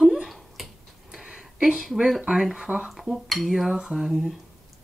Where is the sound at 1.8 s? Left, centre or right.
Centre.